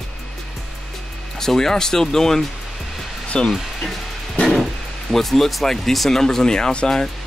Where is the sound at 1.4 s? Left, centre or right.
Centre.